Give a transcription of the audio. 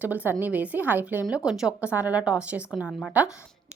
అన్నీ వేసి హై ఫ్లేమ్లో కొంచెం ఒక్కసారి అలా టాస్ చేసుకున్నాను అనమాట.